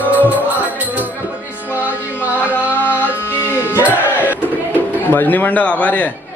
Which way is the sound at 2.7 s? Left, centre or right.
Left.